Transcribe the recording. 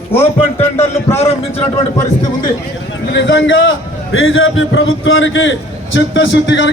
Open టెండర్లు ప్రారంభించినటువంటి పరిస్థితి ఉంది. నిజంగా బీజేపీ ప్రభుత్వానికి చిత్తశుద్ధి కనుక.